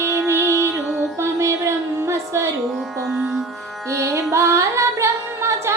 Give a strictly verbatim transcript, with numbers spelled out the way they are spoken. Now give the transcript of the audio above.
నీ రూపమే బ్రహ్మస్వరూపం. ఏ బాల బ్రహ్మచారి.